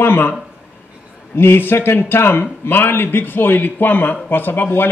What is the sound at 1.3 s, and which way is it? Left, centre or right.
A man's voice, left.